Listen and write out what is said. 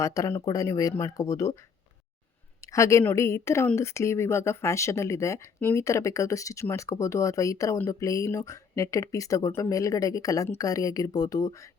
ಆ ಥರನೂ ಕೂಡ ನೀವು ವೇರ್ ಮಾಡ್ಕೋಬೋದು. ಹಾಗೆ ನೋಡಿ, ಈ ಥರ ಒಂದು ಸ್ಲೀವ್ ಇವಾಗ ಫ್ಯಾಷನಲ್ಲಿದೆ. ನೀವು ಈ ಥರ ಬೇಕಾದರೂ ಸ್ಟಿಚ್ ಮಾಡಿಸ್ಕೋಬೋದು, ಅಥವಾ ಈ ಥರ ಒಂದು plain netted piece ತೊಗೊಂಡು ಮೇಲ್ಗಡೆಗೆ ಕಲಂಕಾರಿ ಆಗಿರ್ಬೋದು.